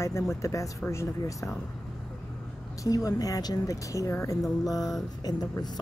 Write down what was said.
Them with the best version of yourself. Can you imagine the care and the love and the results?